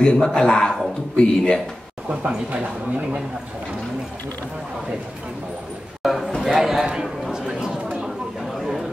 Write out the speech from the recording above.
เดือนมกราของทุกปีเนี่ย คนฝั่งนี้ถอยหลังนิดนึงได้ไหมครับถอยหลังนิดนึงครับโอเคครับ แย่